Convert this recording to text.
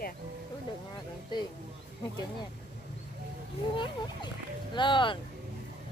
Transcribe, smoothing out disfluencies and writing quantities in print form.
Túi đựng tiền cả nhà. Lên.